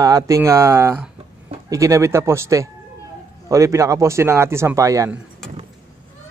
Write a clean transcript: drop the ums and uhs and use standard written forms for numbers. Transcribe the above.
Ating ikinabit na poste o yung pinakaposte ng ating sampayan.